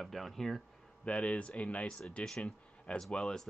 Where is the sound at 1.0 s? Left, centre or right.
Centre.